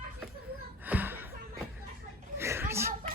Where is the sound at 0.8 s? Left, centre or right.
Centre.